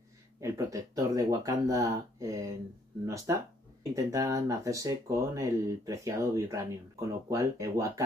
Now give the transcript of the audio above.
El protector de Wakanda no está. Intentan hacerse con el preciado Vibranium, con lo cual Wakanda.